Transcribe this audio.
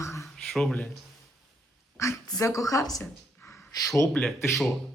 Шо, блядь? Закохався? Шо, блядь, ти шо?